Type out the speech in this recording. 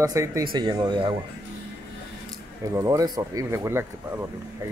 Aceite y se llenó de agua. El olor es horrible, huele a quemado horrible. Ahí.